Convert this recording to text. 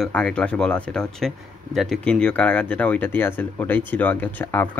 আগের ক্লাসে বলা আছে, এটা হচ্ছে জাতীয় কেন্দ্রীয় কারাগার যেটা, ওইটাতেই আছে, ওটাই ছিল আগে হচ্ছে।